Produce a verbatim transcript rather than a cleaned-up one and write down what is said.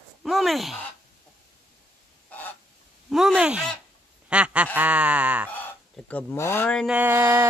Mummy. Mummy. Ha ha ha. Good morning.